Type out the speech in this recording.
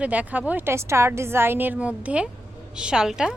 দেখাবো, এটা স্টার ডিজাইনের মধ্যে শালটা।